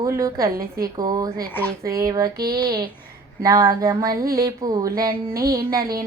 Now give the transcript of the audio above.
పూలు కలిసి కోసే సేవకే నాగమల్లి పూలన్నీ.